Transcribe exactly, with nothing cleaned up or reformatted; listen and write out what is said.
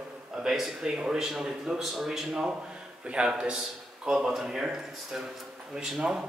Uh, basically original, it looks original. We have this call button here, it's the original.